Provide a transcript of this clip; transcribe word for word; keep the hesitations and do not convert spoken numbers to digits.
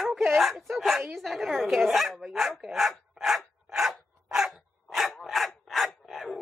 Okay. It's okay. He's not gonna hurt Casanova. You're okay.